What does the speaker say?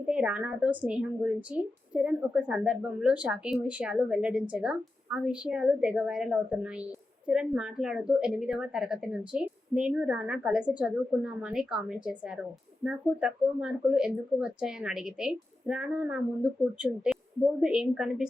అయితే రానాతో స్నేహం గురించి చరణ్ ఒక సందర్భంలో షాకింగ్ విషయాలు వెల్లడించగా ఆ విషయాలు తెగ వైరల్ అవుతున్నాయి. చరణ్ మాట్లాడుతూ 8వ తరగతి నుంచి నేను రానా కలిసి చదువుకున్నామని కామెంట్ చేశారు. నాకు తక్కువ మార్కులు ఎందుకు వచ్చాయని అడిగితే రానా నా ముందు కూర్చుంటే బోర్డు ఏం కనిపిస్తుందో.